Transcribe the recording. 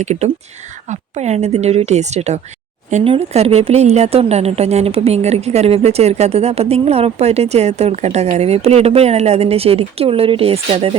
കിട്ടും. അപ്പോഴാണ് ഇതിന്റെ ഒരു ടേസ്റ്റ് കേട്ടോ. എന്നോട് കറിവേപ്പില ഇല്ലാത്തതുകൊണ്ടാണ് കേട്ടോ ഞാനിപ്പോൾ മീൻകറിക്ക് കറിവേപ്പില ചേർക്കാത്തത്. അപ്പം നിങ്ങൾ ഉറപ്പായിട്ടും ചേർത്ത് കൊടുക്കാം കേട്ടോ. കറിവേപ്പില ഇടുമ്പോഴാണല്ലോ അതിന്റെ ശരിക്കുള്ളൊരു ടേസ്റ്റ്, അതായത്.